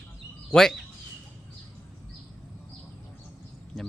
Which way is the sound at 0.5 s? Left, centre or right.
Centre.